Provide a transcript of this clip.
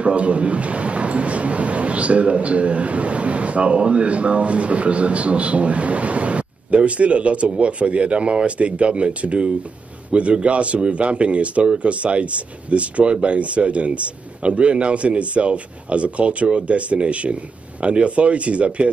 Proud of you. To say that our own is now representing us somewhere. There is still a lot of work for the Adamawa State government to do with regards to revamping historical sites destroyed by insurgents and re-announcing itself as a cultural destination. And the authorities appear